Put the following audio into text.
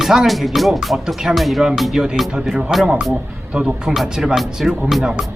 이 상을 계기로 어떻게 하면 이러한 미디어 데이터들을 활용하고 더 높은 가치를 만들지를 고민하고.